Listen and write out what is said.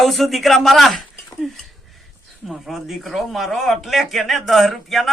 આવું છું દીકરા મારા. મારો દીકરો મારો, એટલે કેને 10 રૂપિયાના.